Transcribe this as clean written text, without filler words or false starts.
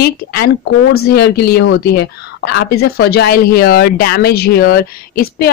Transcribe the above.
Thick and coarse hair के लिए होती है। आप इसे fragile hair, damage hair, इस पे।